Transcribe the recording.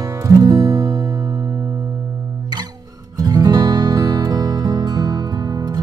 (no speech)